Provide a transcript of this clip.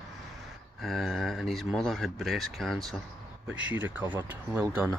And his mother had breast cancer, but she recovered. Well done.